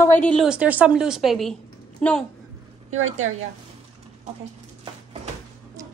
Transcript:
Already loose. There's some loose, baby. No. You're right there, yeah. Okay.